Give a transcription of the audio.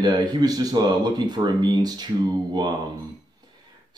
He was just looking for a means to